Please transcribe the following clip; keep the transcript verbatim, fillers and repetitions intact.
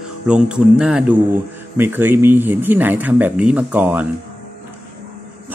ลงทุนน่าดูไม่เคยมีเห็นที่ไหนทำแบบนี้มาก่อน